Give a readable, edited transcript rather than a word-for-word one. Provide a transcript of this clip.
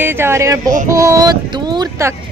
जा रहे हैं बहुत दूर तक।